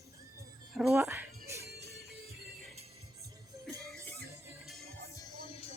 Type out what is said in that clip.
Rua.